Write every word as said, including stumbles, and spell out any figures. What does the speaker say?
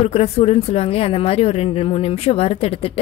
இருக்கிற சூடுன்னு சொல்லுவாங்களே, அந்த மாதிரி ஒரு ரெண்டு மூணு நிமிஷம் வறுத்தெடுத்துட்டு.